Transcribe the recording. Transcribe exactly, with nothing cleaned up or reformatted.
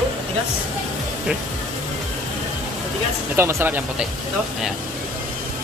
Matigas? Matigas? Ito, masarap yung puti. Ito? Ayan.